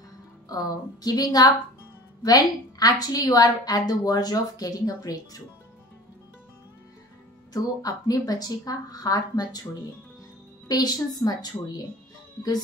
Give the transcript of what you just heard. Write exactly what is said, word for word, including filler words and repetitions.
uh, giving up when actually you are at the verge of getting a breakthrough. तो अपने बच्चे का हाथ मत छोड़िए, पेशेंस मत छोड़िए, because.